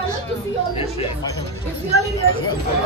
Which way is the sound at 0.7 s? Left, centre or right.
Left.